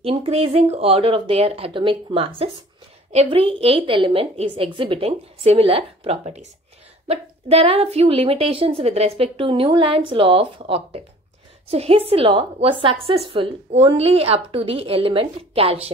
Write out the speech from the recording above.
Increasing order of their atomic masses, every eighth element is exhibiting similar properties. But there are a few limitations with respect to Newlands' law of octave. So his law was successful only up to the element calcium.